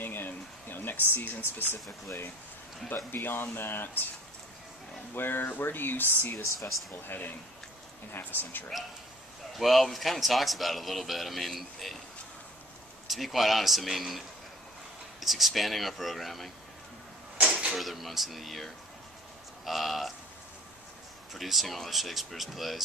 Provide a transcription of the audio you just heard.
And next season specifically, but beyond that, where do you see this festival heading in half a century? Well, we've kind of talked about it a little bit. I mean, to be quite honest, I mean, it's expanding our programming further months in the year, producing all of Shakespeare's plays.